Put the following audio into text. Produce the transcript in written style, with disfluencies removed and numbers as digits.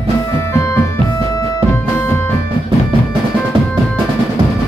(no speech)